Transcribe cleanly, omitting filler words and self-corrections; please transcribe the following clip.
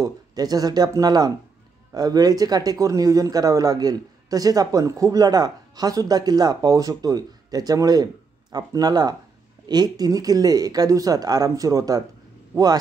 त्याच्यासाठी आपणाला वेळेचे काटेकोर नियोजन करावे लागेल. तसेच आपण खूप लढा हा सुद्धा किल्ला पाहू शकतो. त्याच्यामुळे आपणाला हे तिन्ही किल्ले एका दिवसात आरामशीर होतात व.